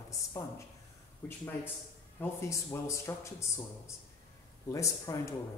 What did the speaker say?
A sponge, which makes healthy, well-structured soils less prone to erosion.